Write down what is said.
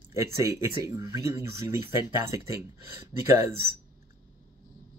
It's a really, really fantastic thing because